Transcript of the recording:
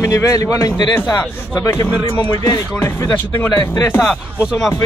Mi nivel igual no interesa, sabes que me rimo muy bien y con una escrita yo tengo la destreza. Vos sos más feo.